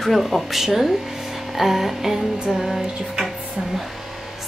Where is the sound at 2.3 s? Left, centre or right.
Centre.